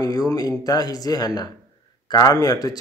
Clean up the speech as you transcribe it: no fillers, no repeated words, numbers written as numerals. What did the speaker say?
Yum inta hije hena. Kam yartu.